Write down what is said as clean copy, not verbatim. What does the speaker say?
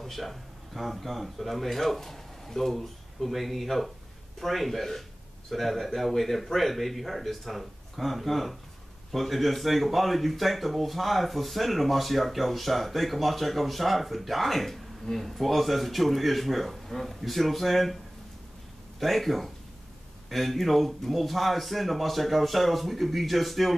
Yahushua. Con. So that may help those who may need help praying better. So that way their prayers may be heard this time. Con. But just think about it, you thank the Most High for sending the Mashiach Yahushua. Thank the Mashiach Yahushua for dying for us as the children of Israel. You see what I'm saying? Thank him. And you know, the Most High sent the Mashiach Yahushua, else we could be just still